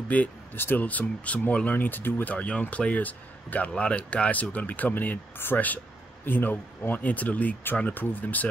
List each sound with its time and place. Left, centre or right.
0.1 s speech: centre